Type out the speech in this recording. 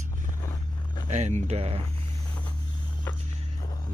And